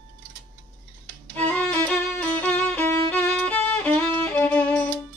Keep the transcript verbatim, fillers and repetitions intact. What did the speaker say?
(no speech)